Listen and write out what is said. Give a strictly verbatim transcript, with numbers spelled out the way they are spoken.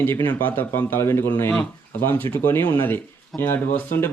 చెప్పి నేను పాత పాము తల వెంట్రుకలు ఉన్నాయని ఆ పాము చుట్టుకొని ఉన్నది. నేను అటు వస్తుంటే.